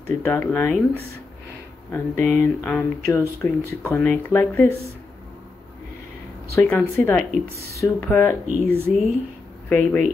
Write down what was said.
the dart lines, and then I'm just going to connect like this. So you can see that it's super easy, very, very.